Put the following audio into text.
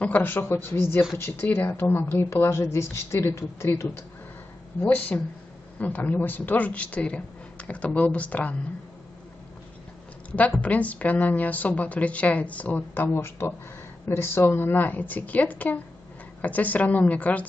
Ну, хорошо, хоть везде по 4, а то могли положить здесь 4, тут 3, тут 8. Ну, там не 8, тоже 4. Как-то было бы странно. Так, в принципе, она не особо отличается от того, что нарисовано на этикетке. Хотя все равно, мне кажется,